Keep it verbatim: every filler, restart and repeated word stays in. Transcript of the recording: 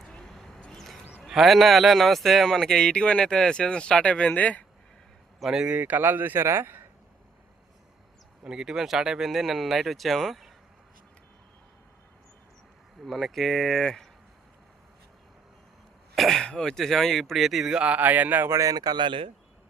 Hi అన్న, hello, నమస్తే. మనకి ఇటుక పని అయితే సీజన్ స్టార్ట్ అయిపోయింది. మన ఇది కళ్ళాలు చూసారా? మనకి ఇటుక పని స్టార్ట్ అయిపోయింది. నిన్న నైట్ వచ్చాము. మనకి వచ్చేసాము. ఇప్పుడు అయితే ఇది అవన్నీ అగపడాయని కళ్ళాలు.